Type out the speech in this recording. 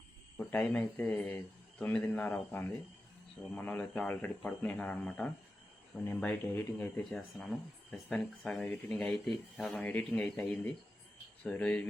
ఇప్పుడు టైం అయితే 9:30 అవుతుంది. సో మన వాళ్ళు అయితే ఆల్రెడీ పడుకునేనారనమాట. సో నేను బయట ఎడిటింగ్ అయితే చేస్తున్నాను. ప్రస్తుతానికి సగం ఎడిటింగ్ అయితే అయింది. సో ఈరోజు.